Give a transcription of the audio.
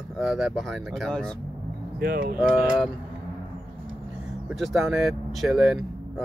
They're behind the camera. Yo, we're just down here chilling.